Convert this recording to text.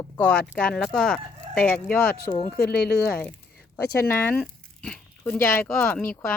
กอดกันแล้วก็แตกยอดสูงขึ้นเรื่อยๆ เพราะฉะนั้น คุณยายก็มีความ